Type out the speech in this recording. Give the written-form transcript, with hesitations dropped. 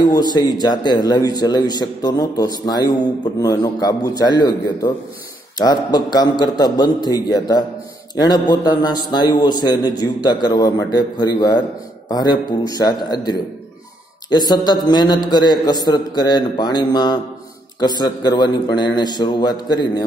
છે એ જાતે હલાવી ચલાવી શકતો નહોતો. સ્નાયુ ઉપરનો એનો કાબુ ચાલ્યો ગયો હતો. હાથ પગ કામ કરતા બંધ થઈ ગયા હતા. એણે પોતાના સ્નાયુઓ છે એને જીવતા કરવા માટે ફરીવાર ભારે પુરુષાર્થ આદર્યો. એ સતત મહેનત કરે, કસરત કરે અને પાણીમાં કસરત કરવાની પણ એણે શરૂઆત કરીને.